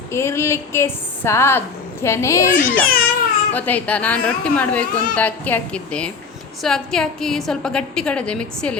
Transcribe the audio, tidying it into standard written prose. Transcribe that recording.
ಇರಲಿಕ್ಕೆ ಸಾಧ್ಯನೇ ಇಲ್ಲ, ಗೊತ್ತಾಯ್ತಾ? ನಾನು ರೊಟ್ಟಿ ಮಾಡಬೇಕು ಅಂತ ಅಕ್ಕಿ ಹಾಕಿದ್ದೆ. ಸೊ ಅಕ್ಕಿ ಹಾಕಿ ಸ್ವಲ್ಪ ಗಟ್ಟಿ ಕಡೆದೆ ಮಿಕ್ಸಿಯಲ್ಲಿ.